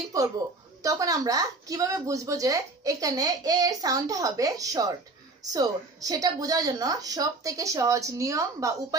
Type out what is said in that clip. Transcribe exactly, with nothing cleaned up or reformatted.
পড়ব, তখন আমরা কিভাবে বুঝবো যে এখানে এ এর সাউন্ডটা হবে শর্ট? সো সেটা বোঝার জন্য সব থেকে সহজ নিয়ম বা উপায়।